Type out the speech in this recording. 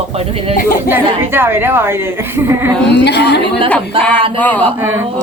ข่อยดูเห็นเลย อยากจะพี่เจ้าได้บ่อยเลย เป็นตาสมตาด้วยบ่